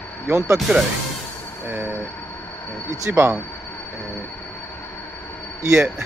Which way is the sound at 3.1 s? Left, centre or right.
Right.